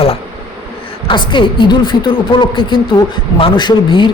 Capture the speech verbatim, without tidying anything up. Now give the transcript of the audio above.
আজকে ঈদুল ফিতর উপলক্ষে কিন্তু মানুষের ভিড়।